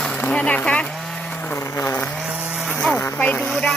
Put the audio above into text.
เนี่ยนะคะ เอาไปดูได้